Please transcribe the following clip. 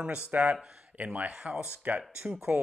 Thermostat in my house got too cold.